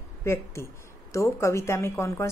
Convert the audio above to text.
व्यक्ति। तो कविता में कौन कौन